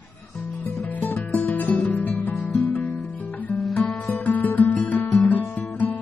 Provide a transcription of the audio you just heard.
(no speech)